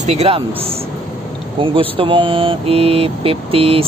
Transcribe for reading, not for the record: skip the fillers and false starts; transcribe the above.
Grams. Kung gusto mong i-50